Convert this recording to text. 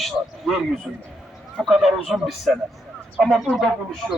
Yeryüzünde. Bu kadar uzun bir sene. Ama burada buluşuyoruz.